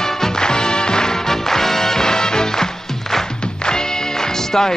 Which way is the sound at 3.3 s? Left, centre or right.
Left.